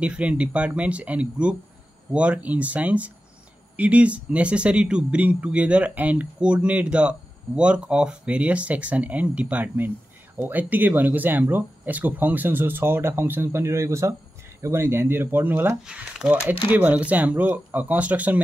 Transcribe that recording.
Different departments and group work in science. It is necessary to bring together and coordinate the work of various section and department. हो, यत्तिकै भनेको चाहिँ हाम्रो यसको functions हो। छवटा फङ्सन्स पनि रहेको छ, यो पनि ध्यान दिएर पढ्नु होला। र यत्तिकै भनेको चाहिँ हाम्रो कन्स्ट्रक्सन।